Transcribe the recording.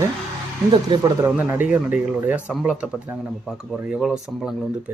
இந்த திரைப்படத்தில் வந்து நடிகர் நடிகர்களுடைய சம்பளத்தை பற்றி நாங்கள் நம்ம பார்க்க போகிறோம். எவ்வளோ சம்பளங்கள் வந்து.